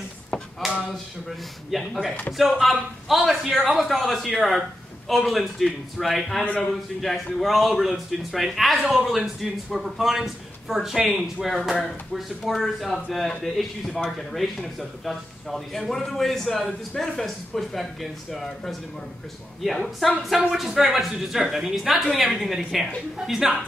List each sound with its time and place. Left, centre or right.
0.6 s a sound: centre
1.7 s speech: centre
6.4 s a man's voice: left
6.7 s speech: centre